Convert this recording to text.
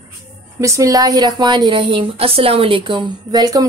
बिस्मिल्लाहिर्रहमानिर्रहीम। अस्सलाम वालेकुम। Welcome.